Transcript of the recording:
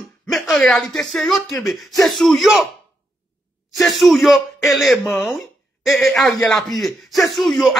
Mais en réalité, c'est yo kembe. C'est sous yo. C'est sous yo élément, oui. Et Ariel appuyé. C'est sous yo.